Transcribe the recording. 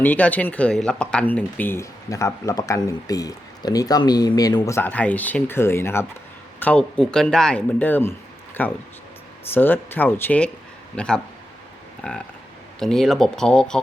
นี้ก็เช่นเคยรับประกัน 1 ปีนะครับรับประกัน 1 ปี ตัวนี้ก็มีเมนูภาษาไทยเช่นเคยนะครับ เข้า Google ได้เหมือนเดิม เข้า search เข้าเช็คนะครับ ตัวนี้ระบบเขา